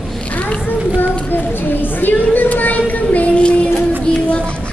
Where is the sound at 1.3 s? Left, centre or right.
Left.